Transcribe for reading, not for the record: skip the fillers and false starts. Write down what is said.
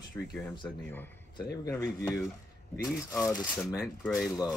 Street Gear, Hempstead, New York. Today we're going to review, these are the Cement Gray Low.